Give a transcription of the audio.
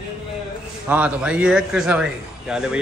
हाँ तो भाई ये है कृष्णा भाई। क्या हाल है भैया?